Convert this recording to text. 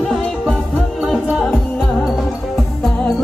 ใครปะพังมาจำนำแต่